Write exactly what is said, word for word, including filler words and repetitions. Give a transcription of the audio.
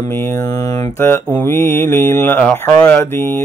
من تأويل الأحاديث.